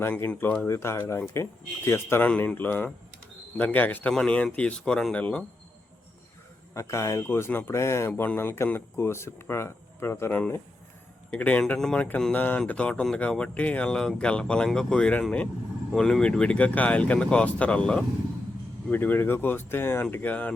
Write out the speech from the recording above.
ఇంట్లో అది తాగడానికి తీస్తారండి ఇంట్లో. దానికి ఎక్స్ట్రా మనీ ఏం తీసుకోరండి వాళ్ళు. ఆ కాయలు కోసినప్పుడే బొండాల కింద కోసి పెడతారండి. ఇక్కడ ఏంటంటే మన కింద అంటి తోట ఉంది కాబట్టి వాళ్ళు గెలపలంగా కోయరండి. ఓన్లీ విడివిడిగా కాయల కింద కోస్తారు వాళ్ళు. విడివిడిగా కోస్తే అంటిగా.